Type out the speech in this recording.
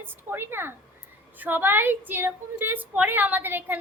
পরি না, সবাই যেরকম ড্রেস পরে আমাদের এখানে।